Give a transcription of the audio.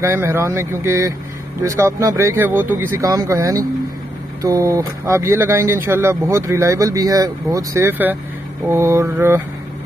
लगाएं मेहरान में, क्योंकि जो इसका अपना ब्रेक है वो तो किसी काम का है नहीं। तो आप ये लगाएंगे इंशाल्लाह बहुत रिलायबल भी है, बहुत सेफ़ है और।